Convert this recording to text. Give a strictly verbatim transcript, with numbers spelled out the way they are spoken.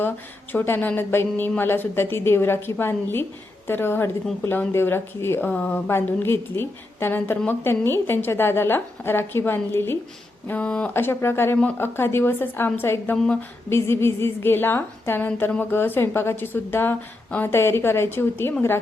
छोट्या ननदबाईंनी मला सुद्धा ती देवराखी बांधली. तर हळदी कुंकू लावून देवराखी बांधून घेतली. त्यानंतर मग त्यांनी त्यांच्या दादाला राखी बांधलेली. अशा प्रकारे मग अख्खा दिवसच आमचा एकदम बिझी बिझीच गेला. त्यानंतर मग स्वयंपाकाची सुद्धा तयारी करायची होती. मग.